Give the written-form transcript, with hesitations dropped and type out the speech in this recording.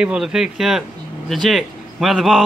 Able to pick up the jack. Well, the ball.